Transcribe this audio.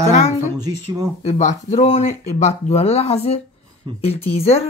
Famosissimo. Il Bat Drone, il Bat Dual Laser, il teaser.